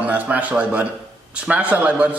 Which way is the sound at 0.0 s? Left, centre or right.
Right.